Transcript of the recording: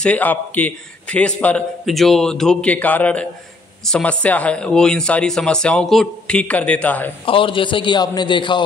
से आपके फेस पर जो धूप के कारण समस्या है वो इन सारी समस्याओं को ठीक कर देता है। और जैसे कि आपने देखा।